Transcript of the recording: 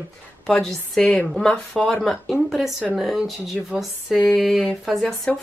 Pode ser uma forma impressionante de você fazer a seu